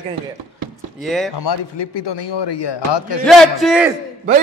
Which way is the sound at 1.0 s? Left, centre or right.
Centre.